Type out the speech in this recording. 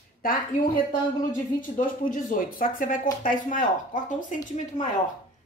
tá? E um retângulo de 22 por 18. Só que você vai cortar isso maior. Corta 1 centímetro maior.